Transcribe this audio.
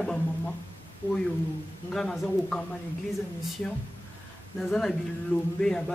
Bamama oyo nga naza kokamba na église ya mission, naza na bilombe ya.